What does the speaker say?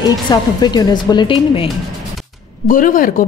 एक साथ video news bulletin में। गुरुवार को।